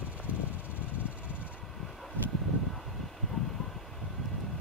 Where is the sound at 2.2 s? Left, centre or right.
Left.